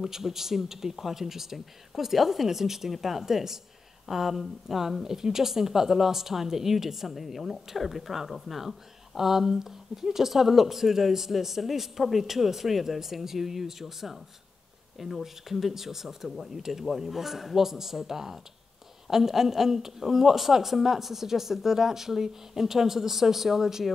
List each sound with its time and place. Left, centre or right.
0.0 s a woman's voice: centre